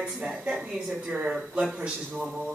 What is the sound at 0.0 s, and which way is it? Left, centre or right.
Speech, centre.